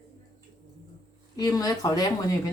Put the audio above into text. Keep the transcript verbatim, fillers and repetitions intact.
อิ่มเลยข้าวแลงมื้อนี้พี่